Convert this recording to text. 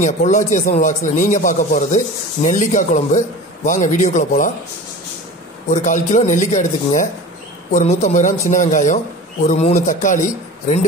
Pollachi SM விளாக்ஸில் நீங்கள் பார்க்க போகிறது நெல்லிக்காய் குழம்பு. வாங்க வீடியோக்குள்ளே போகலாம். ஒரு 1/4 கிலோ நெல்லிக்காய் எடுத்துக்கோங்க. ஒரு 150 கிராம் சின்ன வெங்காயம், ஒரு 3 தக்காளி, 2